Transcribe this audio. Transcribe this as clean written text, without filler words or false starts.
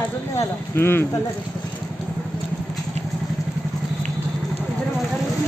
ହୁଁ।